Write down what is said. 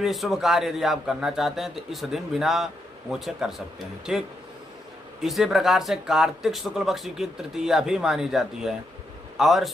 भी शुभ कार्य यदि आप करना चाहते हैं तो इस दिन बिना पूछे कर सकते हैं। ठीक इसी प्रकार से कार्तिक शुक्ल पक्ष की तृतीया भी मानी जाती है और।